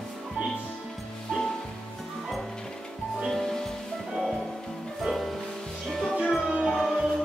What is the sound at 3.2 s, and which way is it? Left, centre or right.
Music, centre.